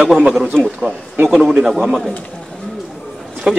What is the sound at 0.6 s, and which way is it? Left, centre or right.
A man's voice, centre.